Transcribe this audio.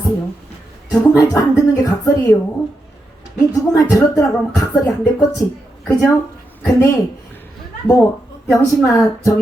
누구 말도 안 듣는 게 각설이에요. 이 누구 말 들었더라 그러면 각설이 안 됐겠지. 그죠? 근데 뭐 명심아 저기.